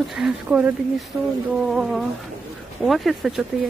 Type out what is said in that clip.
Скоро донесу до офиса, что-то я